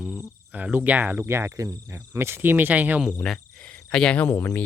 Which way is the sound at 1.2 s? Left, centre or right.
Right.